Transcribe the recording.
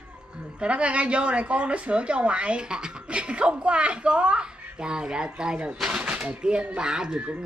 Trời đất ơi, vô này con nó sửa cho ngoại. Không có ai có. Trời đất ơi, rồi kiêng bà gì cũng.